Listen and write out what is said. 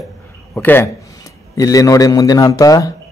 Okay, ಇಲ್ಲಿ ನೋಡಿ ಮುಂದಿನ ಹಂತ.